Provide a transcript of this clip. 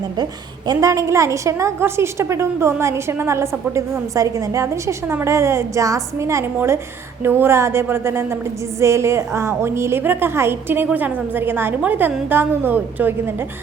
എന്താണെങ്കിലും അനീഷണ്ണ കുറച്ച് ഇഷ്ടപ്പെട്ടു എന്ന് തോന്നുന്നു. അനീഷണ്ണ നല്ല സപ്പോർട്ട് ചെയ്ത് സംസാരിക്കുന്നുണ്ട്. അതിനുശേഷം നമ്മുടെ ജാസ്മിൻ, അനുമോള്, നൂറ, അതേപോലെ തന്നെ നമ്മുടെ ജിസേല്, ഒനീൽ ഇവരൊക്കെ ഹൈറ്റിനെ കുറിച്ചാണ് സംസാരിക്കുന്നത്. അനുമോൾ ഇതെന്താണെന്ന് ചോദിക്കുന്നുണ്ട്.